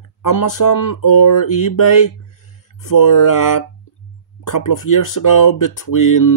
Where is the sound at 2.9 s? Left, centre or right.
Left.